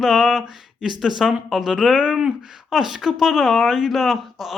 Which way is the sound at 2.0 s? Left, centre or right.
Right.